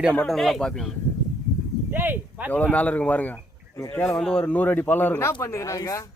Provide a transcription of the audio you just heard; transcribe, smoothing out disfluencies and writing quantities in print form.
Video மட்டும் நல்லா பார்த்துக்கோங்க. எவ்வளோ மேலே இருக்கும் பாருங்க. இங்கே கீழே வந்து ஒரு 100 அடி பள்ளம் இருக்கும். என்ன பண்ணுறாங்க?